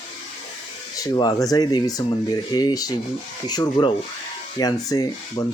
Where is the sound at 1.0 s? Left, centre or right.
Centre.